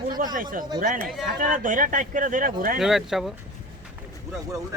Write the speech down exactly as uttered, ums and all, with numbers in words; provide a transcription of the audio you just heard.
ভুল বসাইছ, ঘুরায় নাই। খাঁচাটা ধইরা টাইট করে ধইরা ঘুরায় নাই। যাবো। ঘুরা ঘুরা উল্টা।